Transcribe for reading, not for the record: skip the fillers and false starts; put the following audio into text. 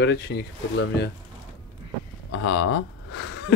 Čtverečních, podle mě. Aha.